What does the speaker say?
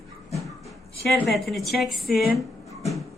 Şerbetini çeksin.